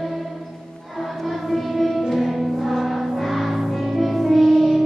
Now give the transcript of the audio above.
Tarts című gyöngyszar, 100 színű szép.